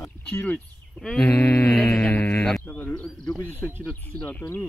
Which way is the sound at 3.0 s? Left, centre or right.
Centre.